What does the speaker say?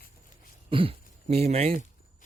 มีไหม